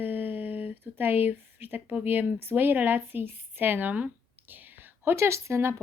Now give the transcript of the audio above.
tutaj, że tak powiem, w złej relacji z ceną, chociaż cena.